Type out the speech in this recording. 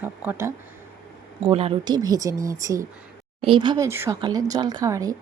সব কটা গোলা রুটি ভেজে নিয়েছি। এইভাবে সকালের জলখাবারে।